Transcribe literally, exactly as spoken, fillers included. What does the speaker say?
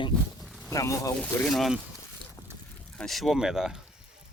나무하고 거리는 한 십오 미터.